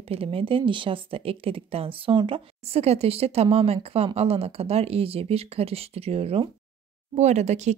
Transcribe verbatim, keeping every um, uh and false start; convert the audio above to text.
Tepeleme de nişasta ekledikten sonra kısık ateşte tamamen kıvam alana kadar iyice bir karıştırıyorum. Bu arada kek